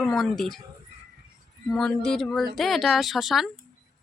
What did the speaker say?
মন্দির, মন্দির বলতে এটা শ্মশান।